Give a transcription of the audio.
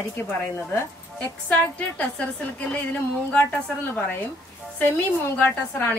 പറയുന്നത് എക്സാക്ട് ടെസർ സിൽക്കിന്റെ ഇതിന് മൂങ്കാ ടെസർ എന്ന് പറയും. സെമി മൂങ്കാ ടെസർ ആണ്.